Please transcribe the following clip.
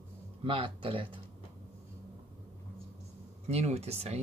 مع التلاتة، 92.